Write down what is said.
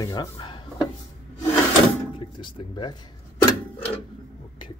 Thing up. Kick this thing back. We'll kick